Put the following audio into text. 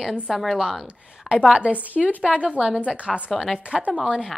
And summer long. I bought this huge bag of lemons at Costco and I've cut them all in half.